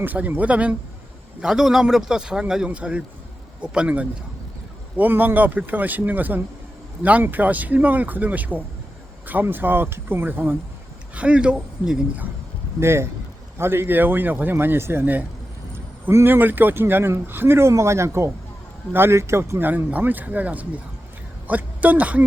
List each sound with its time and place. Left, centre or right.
0.0 s a man's voice: right
12.8 s a man's voice: right